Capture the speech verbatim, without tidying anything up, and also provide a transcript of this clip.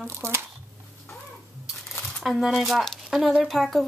Of course. And then I got another pack of